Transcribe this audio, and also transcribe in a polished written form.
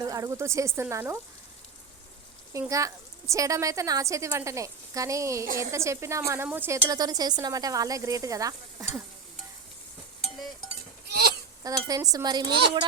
అడుగుతూ చేస్తున్నాను. ఇంకా చేయడం అయితే నా చేతి వంటనే, కానీ ఎంత చెప్పినా మనము చేతులతోనే చేస్తున్నామంటే వాళ్ళే గ్రేట్ కదా కదా ఫ్రెండ్స్. మరి మీరు కూడా.